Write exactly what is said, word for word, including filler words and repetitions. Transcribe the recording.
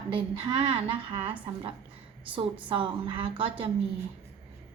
เด่น ห้า นะคะสำหรับสูตร สอง นะคะก็จะมี